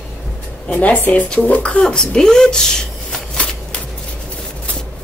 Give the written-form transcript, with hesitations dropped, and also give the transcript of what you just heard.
And that says Two of Cups, bitch.